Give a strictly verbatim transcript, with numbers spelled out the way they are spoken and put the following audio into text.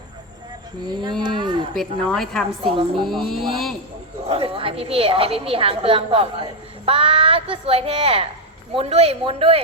นี่เป็ดน้อยทำสิ่งนี้ ให้พี่พี่ๆให้พี่พี่ๆหางเครื่องบอกป้าคือสวยแท้หมุนด้วยหมุนด้วย